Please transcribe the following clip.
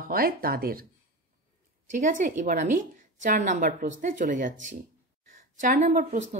হয় তাদের। ঠিক আছে, এবার আমি 4 নম্বর প্রশ্নে চলে যাচ্ছি। 4 নম্বর প্রশ্ন।